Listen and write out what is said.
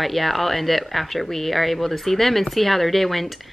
But yeah, I'll end it after we are able to see them and see how their day went.